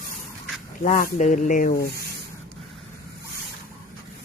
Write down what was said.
รากเดินเร็ว